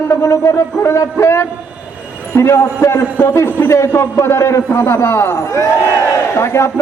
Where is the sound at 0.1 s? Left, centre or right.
Left.